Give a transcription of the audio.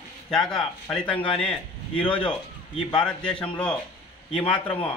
త్యాగ ఫలితంగానే ఈరోజు ఈ భారతదేశంలో ఈ మాత్రము.